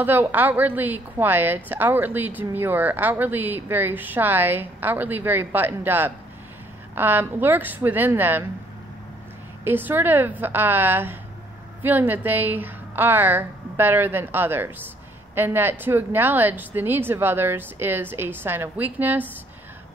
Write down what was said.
Although outwardly quiet, outwardly demure, outwardly very shy, outwardly very buttoned up, lurks within them a sort of feeling that they are better than others, and that to acknowledge the needs of others is a sign of weakness.